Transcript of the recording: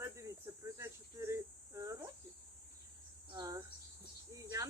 Але дивіться, пройде 4 роки, і я